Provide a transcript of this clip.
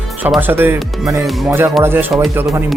সবার সাথে মানে মজা করা যায়, সবাই ততখানি।